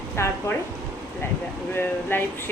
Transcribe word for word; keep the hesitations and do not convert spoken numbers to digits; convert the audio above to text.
তারপরে live live.